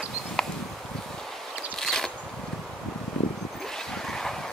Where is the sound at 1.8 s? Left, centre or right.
Centre.